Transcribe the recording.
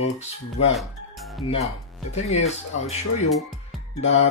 Works well. Now the thing is, I'll show you that.